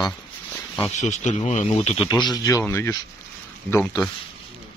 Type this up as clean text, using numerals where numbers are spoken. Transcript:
А все остальное, ну вот это тоже сделано, видишь, дом-то.